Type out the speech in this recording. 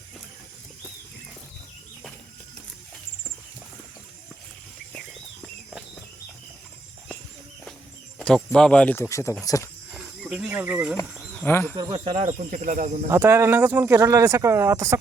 तो बाबा आली तो शेतात, चल. कुठे निघाल दोघं? हा? तर बसायला अडकून चिखलात अजून. आता याला नगच म्हणून की रडला सकाळ आता.